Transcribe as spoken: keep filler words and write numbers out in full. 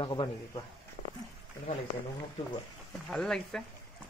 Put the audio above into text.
ক'বা নেকি? কোৱা, কেনেকুৱা লাগিছে অনুভৱটো কোৱা। ভাল লাগিছে।